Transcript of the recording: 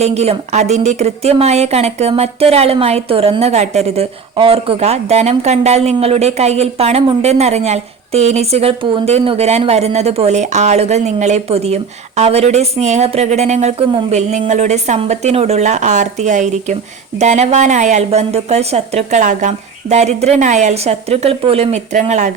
െങ്കിലും അതിന്റെ കൃത്യമായ കണക്ക് മറ്റൊരാളുമായി തുറന്നു കാട്ടരുത്. ഓർക്കുക, ധനം കണ്ടാൽ നിങ്ങളുടെ കയ്യിൽ പണമുണ്ടെന്നറിഞ്ഞാൽ തേനീച്ചകൾ പൂന്തേൻ നുകരാൻ വരുന്നത് പോലെ ആളുകൾ നിങ്ങളെ പൊതിയും. അവരുടെ സ്നേഹപ്രകടനങ്ങൾക്കു മുമ്പിൽ നിങ്ങളുടെ സമ്പത്തിനോടുള്ള ആർത്തിയായിരിക്കും. ധനവാനായാൽ ബന്ധുക്കൾ ശത്രുക്കളാകാം. ദരിദ്രനായാൽ ശത്രുക്കൾ പോലും മിത്രങ്ങളാകാം.